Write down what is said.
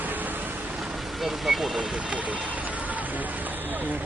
Я тут на фото, фото.